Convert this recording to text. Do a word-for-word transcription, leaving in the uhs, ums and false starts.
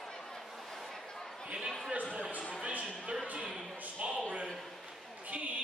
And in first place, Division thirteen, Small Red, Key.